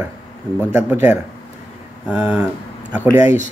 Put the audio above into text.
Buntag po, sir. Ako di ay.